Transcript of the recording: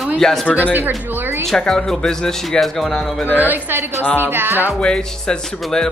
Yes, we're going to see her jewelry. Check out her little business she has going on over there. We're really excited to go see that. Cannot wait. She says it's super lit.